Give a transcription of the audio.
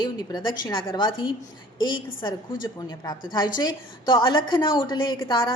દેવની પ્રદક્ષિણા કરવાથી એક સરખું જ પુણ્ય પ્રાપ્ત થાય છે. તો અલખના ઓટલે એક તારા.